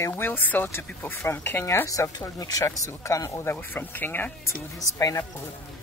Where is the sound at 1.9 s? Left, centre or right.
Left.